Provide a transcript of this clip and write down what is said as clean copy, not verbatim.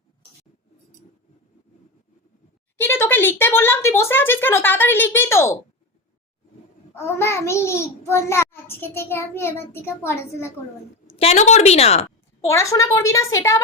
কি রে, তোকে লিখতে বললাম, তুই বসে আছিস কেন? তাড়াতাড়ি লিখবি তো। ও মা, আমি লিখবো না। আজকে থেকে আমি এবার থেকে পড়াশোনা করবো না। কেন করবি না? পড়াশোনা করবি না সেটা।